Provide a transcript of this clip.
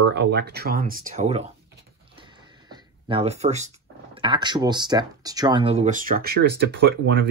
Electrons total. Now, the first actual step to drawing the Lewis structure is to put one of